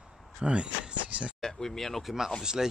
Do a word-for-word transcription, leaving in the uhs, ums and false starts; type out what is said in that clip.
Right, two seconds. With me and Matt, obviously.